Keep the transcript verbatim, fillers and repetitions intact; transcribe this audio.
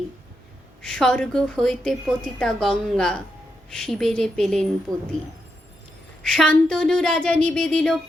স্বর্গ হইতে পতিতা গঙ্গা শিবেরে পেলেন পতি। শান্তনু রাজা নিবেদিল।